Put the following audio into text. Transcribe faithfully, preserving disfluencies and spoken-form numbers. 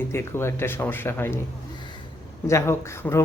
নিতে খুব একটা সমস্যা হয়নি। যা হোক, ভ্রমণ।